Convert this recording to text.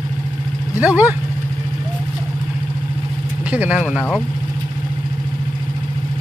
Ginaw ba? Kaya ganahan mo na og.